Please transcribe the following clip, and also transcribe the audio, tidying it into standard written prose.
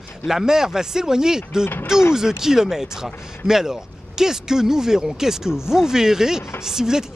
La mer va s'éloigner de 12 km. Mais alors, qu'est-ce que nous verrons? Qu'est-ce que vous verrez si vous êtes